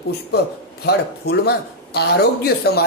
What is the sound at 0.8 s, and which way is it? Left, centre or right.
Speech, left.